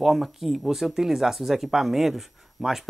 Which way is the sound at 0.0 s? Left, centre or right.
Centre.